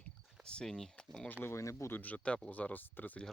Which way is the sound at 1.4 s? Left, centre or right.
Left.